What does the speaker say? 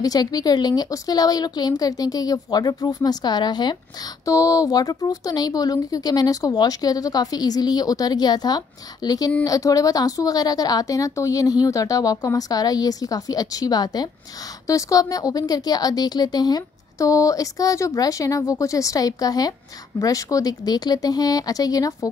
अभी चेक भी कर लेंगे। उसके अलावा ये लोग क्लेम करते हैं कि ये water proof mascara है, तो वाटर प्रूफ तो नहीं बोलूँगी क्योंकि मैंने इसको वॉश किया था तो काफ़ी इजीली ये उतर गया था, लेकिन थोड़े बहुत आंसू वगैरह अगर आते हैं ना तो ये नहीं उतरता वॉप का मस्कारा, ये इसकी काफ़ी अच्छी बात है। तो इसको अब मैं ओपन करके देख लेते हैं। तो इसका जो ब्रश है ना वो कुछ इस टाइप का है, ब्रश को देख लेते हैं। अच्छा ये ना।